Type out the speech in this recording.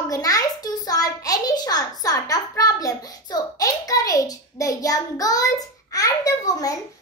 Organized to solve any sort of problem. So encourage the young girls and the women.